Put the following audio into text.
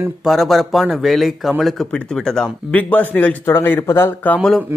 பரபரப்பான வேலை கமலுக்கு பிடித்து விட்டதாம். பிக் பாஸ் நிகழ்ச்சி தொடங்க இருப்பதால் கமலும்